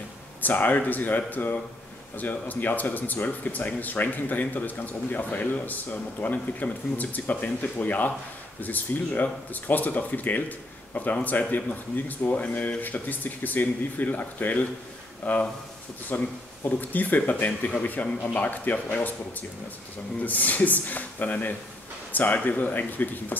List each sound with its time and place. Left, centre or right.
0.4 s speech: left
20.2 s speech: left